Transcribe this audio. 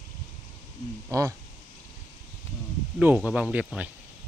Ừ. Ồ. Đồ cái bông đẹp rồi.